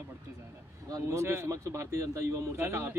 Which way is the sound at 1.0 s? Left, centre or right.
Right.